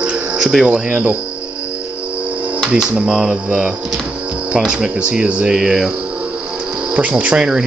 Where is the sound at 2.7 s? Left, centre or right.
Centre.